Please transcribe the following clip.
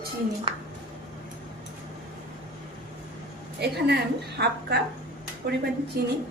চিনি। এখানে আমি হাফ কাপ পরিমাণ চিনি।